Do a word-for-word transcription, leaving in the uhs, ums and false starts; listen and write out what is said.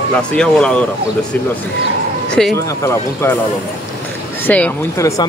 La silla voladora, por decirlo así. Sí. Suben hasta la punta de la loma. Sí. Muy interesante.